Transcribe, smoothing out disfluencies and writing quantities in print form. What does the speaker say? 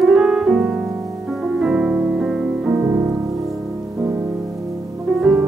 (no speech)